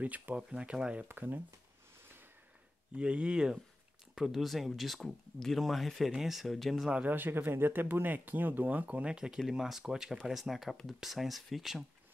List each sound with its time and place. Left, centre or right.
0.0 s speech: right
1.0 s speech: right
3.0 s speech: centre
6.9 s speech: centre
7.2 s speech: right; by 11.8 s centre